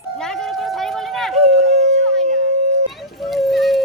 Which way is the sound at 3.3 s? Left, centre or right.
Centre.